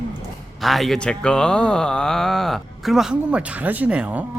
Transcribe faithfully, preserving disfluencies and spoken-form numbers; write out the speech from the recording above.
아, 이거 제 거. 아, 그러면 한국말 잘하시네요.